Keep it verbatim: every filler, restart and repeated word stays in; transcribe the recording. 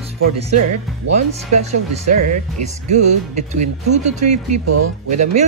For dessert, one special dessert is good between two to three people with a meal.